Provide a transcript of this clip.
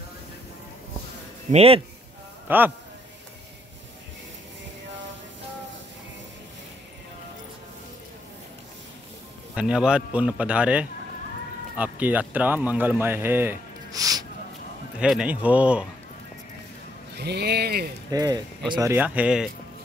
मीर कब धन्यवाद, पुण्य पधारे, आपकी यात्रा मंगलमय है। नहीं हो है ओ सॉरी है।